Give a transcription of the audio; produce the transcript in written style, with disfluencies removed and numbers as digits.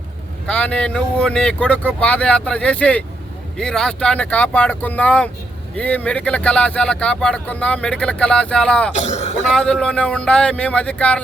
కానీ నువ్వు నీ కొడుకు పాదయాత్ర చేసి ఈ రాష్ట్రాన్ని కాపాడుకుందాం, ఈ మెడికల్ కళాశాల కాపాడుకుందాం, మెడికల్ కళాశాల పునాదుల్లోనే ఉన్నాయి, మేము అధికారులు.